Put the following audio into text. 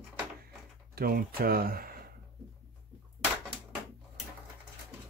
Don't